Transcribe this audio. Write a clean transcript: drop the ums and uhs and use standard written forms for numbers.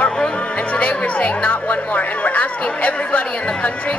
Courtroom, and today we're saying not one more, and we're asking everybody in the country.